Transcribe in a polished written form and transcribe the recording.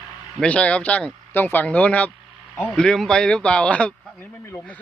ไม่ใช่ครับช่างต้องฝั่งโน้นครับ ลืมไปหรือเปล่าครับ ข้างนี้ไม่มีลมไม่ใช่